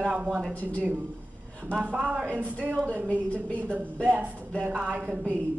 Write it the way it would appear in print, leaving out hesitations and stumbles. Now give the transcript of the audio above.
I wanted to do. My father instilled in me to be the best that I could be.